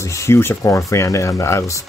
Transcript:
A huge Jeff Gordon fan, and I was